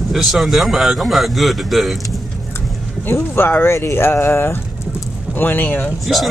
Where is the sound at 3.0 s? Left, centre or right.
Left.